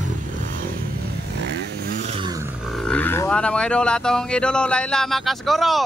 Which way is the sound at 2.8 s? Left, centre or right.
Centre.